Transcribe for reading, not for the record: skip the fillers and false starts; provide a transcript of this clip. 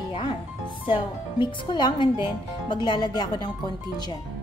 Ayan. So, mix ko lang and then maglalagay ako ng konti dyan.